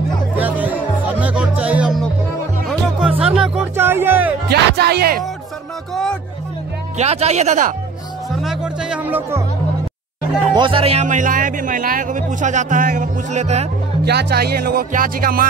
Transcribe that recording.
क्या चाहिए? सरना कोड चाहिए हम लोग को। हम लोग को सरना कोड चाहिए। क्या चाहिए? सरना कोड। क्या चाहिए दादा? सरना कोड चाहिए हम लोग को। बहुत सारे यहाँ महिलाएं को भी पूछा जाता है, पूछ लेते हैं क्या चाहिए इन लोगों को, क्या चीज का मांग।